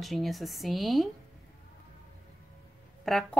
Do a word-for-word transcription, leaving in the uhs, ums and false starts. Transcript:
Assim, pra